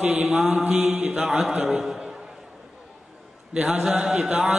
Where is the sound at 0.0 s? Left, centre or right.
Right.